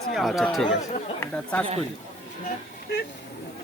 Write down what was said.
আচ্ছা, ঠিক আছে। এটা চাষ করি।